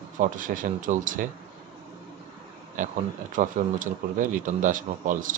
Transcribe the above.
Photo session চলছে। এখন trophy উন্মোচন করবে লিটন দাস এবং পল।